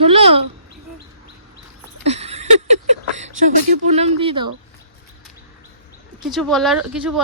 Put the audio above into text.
হলো, সবাইকে প্রণাম দিয়ে দাও। কিছু বলার কিছু।